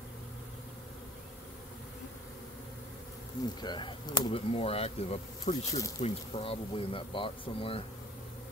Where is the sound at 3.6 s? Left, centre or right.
Centre.